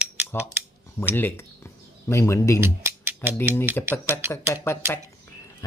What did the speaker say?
เคาะเหมือนเหล็ก ไม่เหมือนดิน ถ้าดินนี่จะแป๊กแป๊กแป๊กแป๊กแป๊กแป๊ก